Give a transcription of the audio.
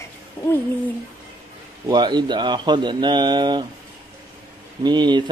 Mu'minin. Wa id akhadna.